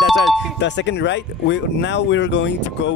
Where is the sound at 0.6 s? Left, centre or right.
Left.